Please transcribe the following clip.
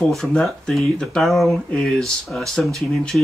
Forward from that, the barrel is 17 inches.